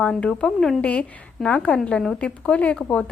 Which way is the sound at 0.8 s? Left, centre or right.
Left.